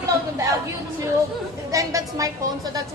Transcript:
Upload on the YouTube. Then that's my phone, so that's